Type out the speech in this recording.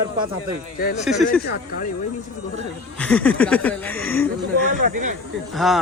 पाच हात. हा.